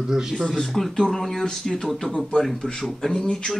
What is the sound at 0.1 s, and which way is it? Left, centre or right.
Speech, centre.